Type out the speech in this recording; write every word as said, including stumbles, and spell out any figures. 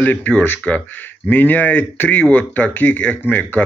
Лепешка. Меняет три вот таких ekmek.